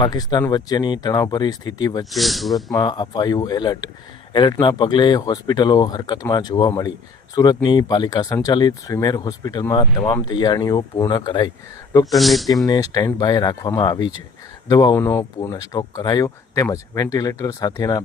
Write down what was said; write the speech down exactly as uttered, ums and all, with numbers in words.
પાકિસ્તાન વચ્ચેની તણાવભરી સ્થિતિ વચ્ચે સુરતમાં અપાયું એલર્ટ. એલર્ટના પગલે હોસ્પિટલો હરકતમાં જોવા મળી. સુરતની પાલિકા સંચાલિત સ્મીમેર હોસ્પિટલમાં તમામ તૈયારીઓ પૂર્ણ કરાઈ. ડોક્ટરની ટીમને સ્ટેન્ડ બાય રાખવામાં આવી છે. દવાઓનો પૂર્ણ સ્ટોક કરાયો તેમજ વેન્ટિલેટર સાથેના.